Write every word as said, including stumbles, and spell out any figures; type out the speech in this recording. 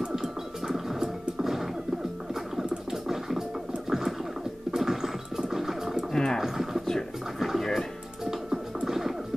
Ah, should have figured.